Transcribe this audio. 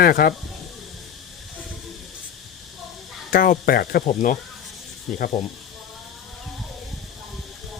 ครับ 98 ครับผมเนาะ นี่ครับผม